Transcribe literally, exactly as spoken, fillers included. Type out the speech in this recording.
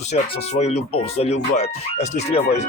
Сердце свою любовь заливает. Если с левой.